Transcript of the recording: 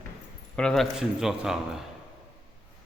Burada üçüncü otaqdır.